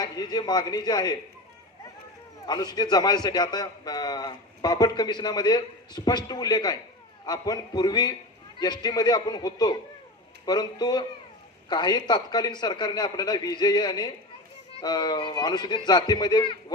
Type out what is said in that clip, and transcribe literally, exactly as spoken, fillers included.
ही जी मागणी जी आहे अनुसूचित जमातीसाठी, आता अं, बापट कमिशनामध्ये स्पष्ट उल्लेख आहे. आपण पूर्वी एस टीमध्ये आपण होतो, परंतु काही तात्कालीन सरकारने आपल्याला विजयी आणि अं, अनुसूचित जातीमध्ये.